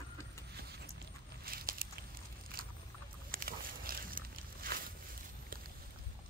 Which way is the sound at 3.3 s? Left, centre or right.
Right.